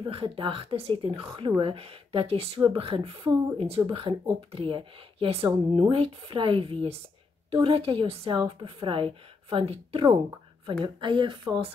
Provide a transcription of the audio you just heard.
Gedagtes het en glo dat jy so begin voel en so begin optree. Jy sal nooit vry wees totdat jy jouself bevry van die tronk van jou eie valse.